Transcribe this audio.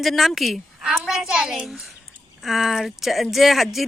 নাম কি? আমরা চ্যালেঞ্জ। আর যে।